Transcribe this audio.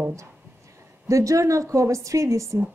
The journal covers three distinct